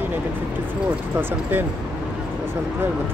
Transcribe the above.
1954, 2010, 2012.